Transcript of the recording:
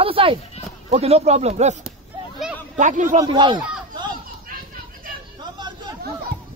Other side. Okay, no problem. Ref. Tackling from behind.